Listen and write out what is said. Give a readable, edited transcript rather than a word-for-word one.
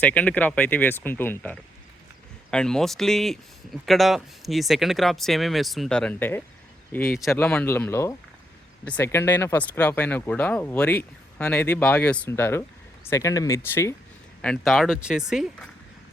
Second crop అయితే వేసుకుంటూ ఉంటారు. అండ్ మోస్ట్లీ ఇక్కడ ఈ సెకండ్ క్రాప్స్ ఏమేమి వేస్తుంటారంటే ఈ చర్ల మండలంలో అంటే సెకండ్ అయినా ఫస్ట్ క్రాప్ అయినా కూడా వరి అనేది బాగా వేస్తుంటారు. సెకండ్ మిర్చి అండ్ థర్డ్ వచ్చేసి.